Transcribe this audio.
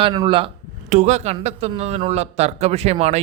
തുക കണ്ടെത്തുന്നതിനുള്ള തർക്കവിഷയമാണ്.